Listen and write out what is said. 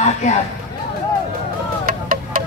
Rakyat.